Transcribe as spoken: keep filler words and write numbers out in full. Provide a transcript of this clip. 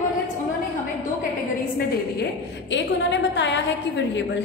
Overheads उन्होंने हमें दो कैटेगरीज में दे दिए। एक उन्होंने बताया है कि वेरिएबल।